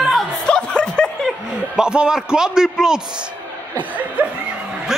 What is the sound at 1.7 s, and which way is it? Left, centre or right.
A man's voice, centre.